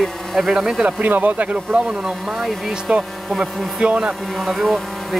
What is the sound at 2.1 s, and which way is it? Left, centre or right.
Speech, centre.